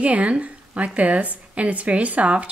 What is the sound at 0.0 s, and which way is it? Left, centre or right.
A woman's voice, right.